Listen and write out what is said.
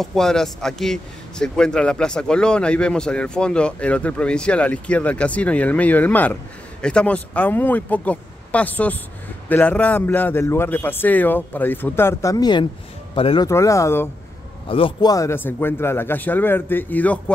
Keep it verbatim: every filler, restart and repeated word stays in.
Cuadras aquí se encuentra la Plaza Colón, ahí vemos en el fondo el Hotel Provincial, a la izquierda el casino y en el medio del mar. Estamos a muy pocos pasos de la Rambla, del lugar de paseo para disfrutar también. Para el otro lado, a dos cuadras se encuentra la calle Alberti y dos cuadras.